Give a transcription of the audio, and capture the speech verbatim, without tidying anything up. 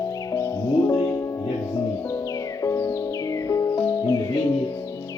Мудрі, як змії, і невинні.